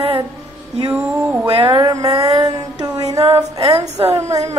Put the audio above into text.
You were meant to enough answer my.